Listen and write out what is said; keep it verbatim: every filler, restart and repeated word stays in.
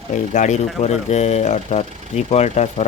এই গাড়ির উপরে যে অর্থাৎ ত্রিপলটা সরা।